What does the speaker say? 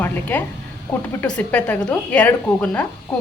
ಮಾಡಲಿಕ್ಕೆ ಕುಟ್ಬಿಟ್ಟು ಸಿಪ್ಪೆ ತೆಗೆದು ಎರಡು ಕೂಗನ್ನು.